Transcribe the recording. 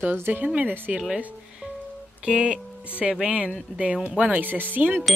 Déjenme decirles que se ven de un, bueno, y se sienten.